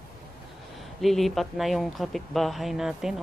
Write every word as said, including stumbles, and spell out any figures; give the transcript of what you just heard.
Lilipat na yung kapitbahay natin.